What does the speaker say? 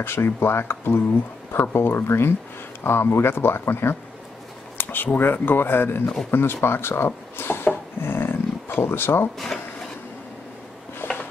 Actually black, blue, purple, or green. But we got the black one here. So we'll go ahead and open this box up and pull this out.